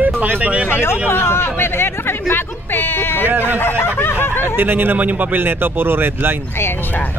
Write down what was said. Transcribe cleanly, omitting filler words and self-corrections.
Pakita niyo, Hello po! Meron kaming bagong pet. At tinan niyo naman yung papel nito, puro red line. Ayan siya.